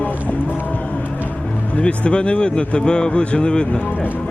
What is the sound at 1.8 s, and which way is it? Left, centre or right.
Speech, left.